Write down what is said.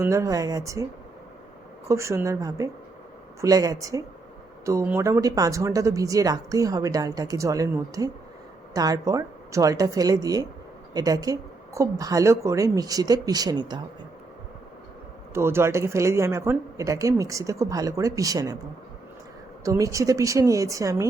সুন্দর হয়ে গেছে, খুব সুন্দরভাবে ফুলে গেছে। তো মোটামুটি 5 ঘন্টা তো ভিজিয়ে রাখতেই হবে ডালটাকে জলের মধ্যে। তারপর জলটা ফেলে দিয়ে এটাকে খুব ভালো করে মিক্সিতে পিষে নিতে হবে। তো জলটাকে ফেলে দিয়ে আমি এখন এটাকে মিক্সিতে খুব ভালো করে পিষে নেব। তো মিক্সিতে পিষে নিয়েছি আমি।